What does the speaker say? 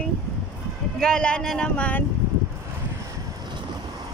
Gala na naman.